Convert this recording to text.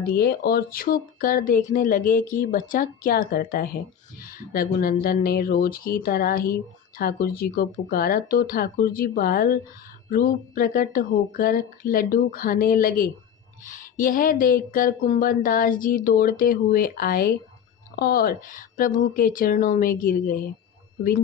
दिए और छुप कर देखने लगे कि बच्चा क्या करता है। रघुनंदन ने रोज की तरह ही ठाकुर जी को पुकारा तो ठाकुर जी बाल रूप प्रकट होकर लड्डू खाने लगे। यह देखकर कुंभन दास जी दौड़ते हुए आए और प्रभु के चरणों में गिर गए।